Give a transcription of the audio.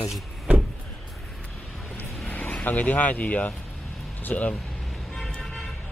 Là gì? Hàng ghế thứ hai thì thực sự là.